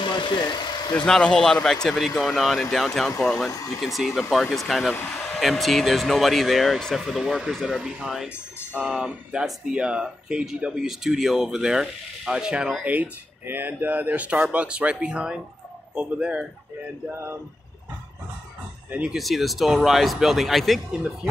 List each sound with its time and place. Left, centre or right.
0.0 s engine: left
1.0 s speech: centre
3.5 s speech: left
3.8 s speech: centre
12.8 s speech: centre
18.9 s speech: centre
19.1 s speech: centre